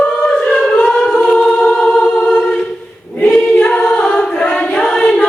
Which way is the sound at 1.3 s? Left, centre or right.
Centre.